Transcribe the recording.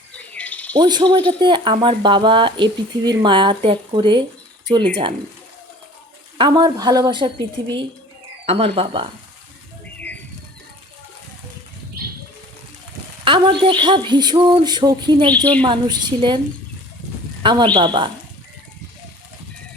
ওই সময়টাতে আমার বাবা এ পৃথিবীর মায়া ত্যাগ করে চলে যান। আমার ভালোবাসার পৃথিবী আমার বাবা। আমার দেখা ভীষণ শৌখিন একজন মানুষ ছিলেন আমার বাবা।